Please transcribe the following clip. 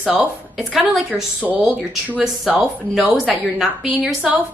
Self. It's kind of like your soul, your truest self knows that you're not being yourself.